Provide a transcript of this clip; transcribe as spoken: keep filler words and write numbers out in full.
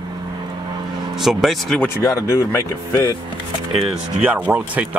So basically what you gotta do to make it fit is you gotta rotate the